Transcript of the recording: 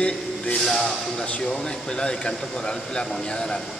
De la Fundación Escuela de Canto Coral Filarmonía de Aragua.